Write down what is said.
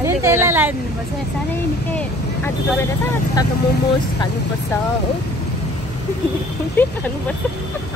त्यसलाई लगाइदिनुपर्छ साह्रै निकै। आज त गएर तातो तातो मोमोज खानुपर्छ हो, खानुपर्छ।